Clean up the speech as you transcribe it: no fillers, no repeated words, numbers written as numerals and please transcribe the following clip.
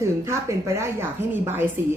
ถึงถ้าเป็นไปได้อยากให้มีบายสี